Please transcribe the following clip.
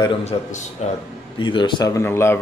Items at either 7-Eleven.